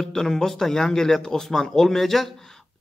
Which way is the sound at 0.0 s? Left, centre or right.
Centre.